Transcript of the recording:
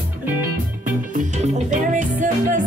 Very super.